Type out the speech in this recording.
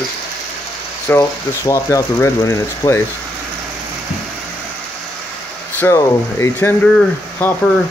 So just swapped out the red one in its place. So a tender hopper.